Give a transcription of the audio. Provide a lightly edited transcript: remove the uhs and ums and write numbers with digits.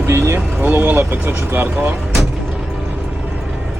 Кабіні, головола 504-го.